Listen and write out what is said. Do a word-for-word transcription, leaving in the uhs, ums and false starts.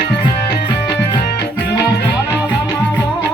એવા માળવામાં.